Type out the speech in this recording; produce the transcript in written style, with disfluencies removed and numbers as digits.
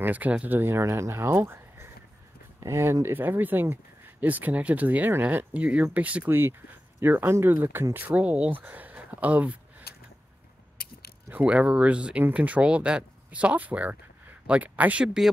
Is connected to the internet now. And if everything is connected to the internet, you're basically, you're under the control of whoever is in control of that software. Like, I should be able